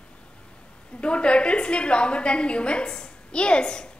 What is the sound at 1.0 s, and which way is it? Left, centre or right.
A woman's voice, left.